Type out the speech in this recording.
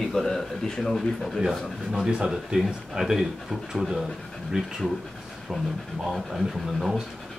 He got an additional whiff of it or something. No, these are the things. Either he put through the breathe through from the mouth, I mean from the nose.